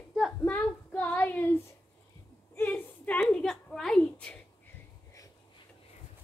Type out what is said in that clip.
That mouth guy is standing upright.